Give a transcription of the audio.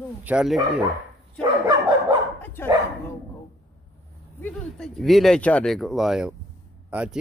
Чарлик где? Чарлік. А Чарлік гавкав. Він Виля и Чарлик лаял. А те.